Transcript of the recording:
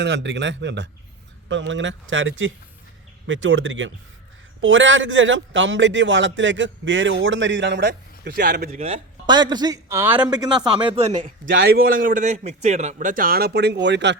കണ്ടിരിക്കണേ. ഇത് കണ്ടോ, അപ്പോൾ നമ്മളിങ്ങനെ ചരിച്ച് വെച്ച് കൊടുത്തിരിക്കുകയാണ്. അപ്പോൾ ഒരാഴ്ചയ്ക്ക് ശേഷം കംപ്ലീറ്റ് വളത്തിലേക്ക് വേര് ഓടുന്ന രീതിയിലാണ് ഇവിടെ കൃഷി ആരംഭിച്ചിരിക്കുന്നത്. പപ്പായ കൃഷി ആരംഭിക്കുന്ന സമയത്ത് തന്നെ ജൈവവളങ്ങൾ ഇവിടെ മിക്സ് ചെയ്യണം. ഇവിടെ ചാണകപ്പൊടിയും കോഴി.